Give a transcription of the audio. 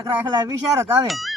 એકલા એકલા વિચાર જ આવે.